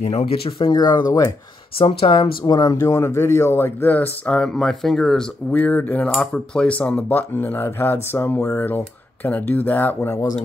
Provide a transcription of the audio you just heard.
You know, get your finger out of the way. Sometimes when I'm doing a video like this, my finger is weird in an awkward place on the button, and I've had some where it'll kind of do that when I wasn't